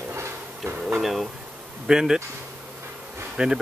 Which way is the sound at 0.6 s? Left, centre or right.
Right.